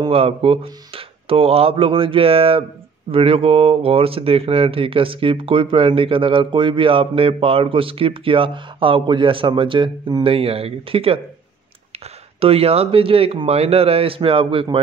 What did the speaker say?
आपको। तो आप लोगों ने जो है वीडियो को गौर से देखना है, ठीक है। स्किप कोई पॉइंट नहीं करना, अगर कोई भी आपने पार्ट को स्किप किया आपको जो है समझ नहीं आएगी, ठीक है। तो यहाँ पे जो एक माइनर है, इसमें आपको एक।